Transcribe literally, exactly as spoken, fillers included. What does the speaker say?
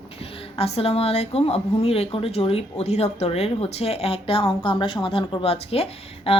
আসসালামু আলাইকুম। ভূমি রেকর্ড জরিপ অধিদপ্তরের হচ্ছে একটা অঙ্ক আমরা সমাধান করব আজকে।